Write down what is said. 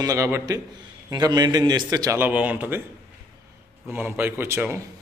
ఉంది కాబట్టి ఇంకా మెయింటైన్ చేస్తే చాలా బాగుంటుంది. ఇప్పుడు మనం పైకి వచ్చాము.